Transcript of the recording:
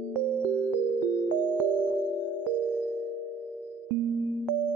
(no speech)